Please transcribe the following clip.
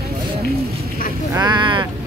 À.